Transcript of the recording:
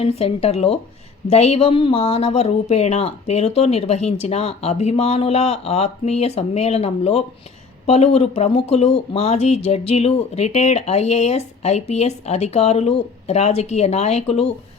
సెంటర్లో దైవం మానవ రూపేణ పేరుతో నిర్వహించిన అభిమానుల ఆత్మీయ సమ్మేళనంలో పలువురు ప్రముఖులు, మాజీ జడ్జీలు, retired IAS, IPS అధికారులు, రాజకీయ నాయకులు,